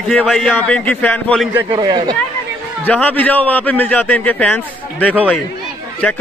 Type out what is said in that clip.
देखिए भाई यहाँ पे इनकी fan following check करो यार, जहाँ भी जाओ वहाँ पे मिल जाते हैं इनके फैंस। देखो भाई चेक।